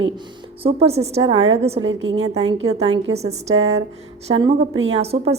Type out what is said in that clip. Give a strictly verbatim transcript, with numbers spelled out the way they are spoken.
Super sister, அழகு சொல்லியிருக்கீங்க. Thank you, thank you sister. Shanmugapriya super.